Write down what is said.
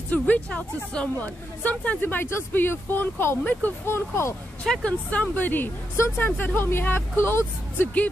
To reach out to someone. Sometimes it might just be a phone call. Make a phone call. Check on somebody. Sometimes at home you have clothes to give.